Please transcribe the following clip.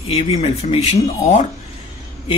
AV malformation or